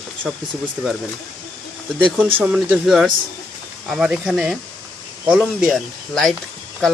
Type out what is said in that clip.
সব কিছু বুঝতে পারবেন। তো দেখুন সম্মানিত ভিউয়ার্স, আমার এখানে কলম্বিয়ান লাইট।